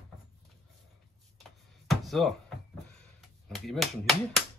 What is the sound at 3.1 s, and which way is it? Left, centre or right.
Speech, centre.